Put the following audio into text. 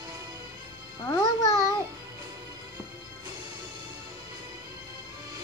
All right.